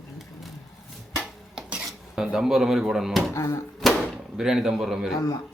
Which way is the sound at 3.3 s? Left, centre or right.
Left.